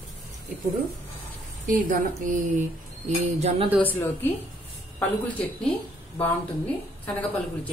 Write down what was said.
ఇప్పుడు ఈ జొన్న దోశలోకి పలుకుల చట్నీ బాగుంటుంది, శనగ పలుకుల చట్నీ.